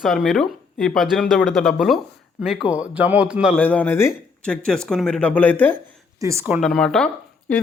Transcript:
Sir మీరు ఈ 18వ విడత డబ్బులు మీకు జమ అవుతుందా లేదా అనేది చెక్ చేసుకుని మీరు డబ్బులు అయితే తీసుకోండి అనమాట.